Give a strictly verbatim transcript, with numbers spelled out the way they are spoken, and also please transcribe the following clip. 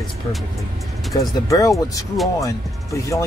Perfectly, because the barrel would screw on, but you can only